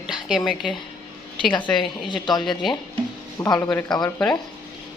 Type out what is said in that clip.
ঢেকে মেখে ঠিক আছে, এই যে তলিয়া দিয়ে ভালো করে কভার করে।